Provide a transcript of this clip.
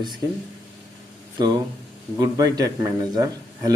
Screen. তো good bye tag manager, hello.